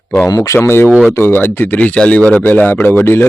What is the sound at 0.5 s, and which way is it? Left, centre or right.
Speech, left.